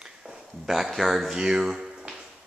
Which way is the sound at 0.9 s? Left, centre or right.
Centre.